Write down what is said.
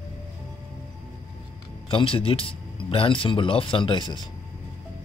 Comes with its brand symbol of Sunrisers.